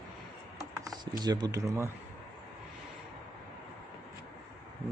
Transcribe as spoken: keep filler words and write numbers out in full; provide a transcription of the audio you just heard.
Sizce bu duruma?